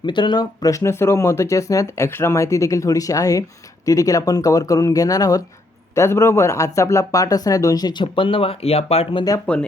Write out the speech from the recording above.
मित्रांनो, प्रश्न सर्व महत्त्वाचे असण्यात एक्स्ट्रा माहिती देखील थोडीशी आहे, ती देखील आपण कव्हर करून घेणार आहोत. त्याचबरोबर आजचा आपला पाठ असणार आहे 256वा. या पार्टमध्ये आपण